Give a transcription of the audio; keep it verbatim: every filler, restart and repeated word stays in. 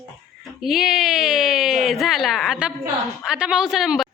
ये झाला. आता आता माऊचा नंबर.